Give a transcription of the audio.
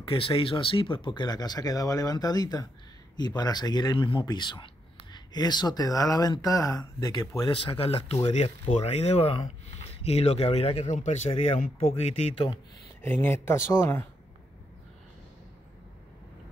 ¿Qué se hizo así? Pues porque la casa quedaba levantadita y para seguir el mismo piso. Eso te da la ventaja de que puedes sacar las tuberías por ahí debajo y lo que habría que romper sería un poquitito en esta zona.